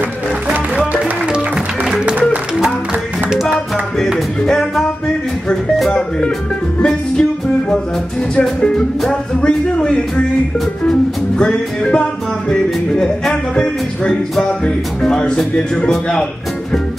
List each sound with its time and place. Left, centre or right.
1.9 s music: centre
3.3 s music: centre
4.5 s music: centre
6.8 s music: centre
8.4 s speech: centre
9.0 s music: centre
9.7 s speech: left
10.9 s music: centre
14.6 s music: centre